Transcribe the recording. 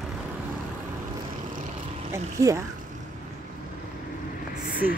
And here, see.